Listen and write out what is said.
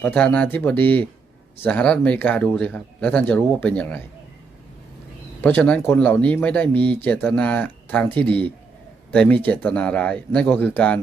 ประธานาธิบดีสหรัฐอเมริกาดูสิครับ แล้วท่านจะรู้ว่าเป็นอย่างไร เพราะฉะนั้นคนเหล่านี้ไม่ได้มีเจตนาทางที่ดี แต่มีเจตนาร้าย นั่นก็คือการ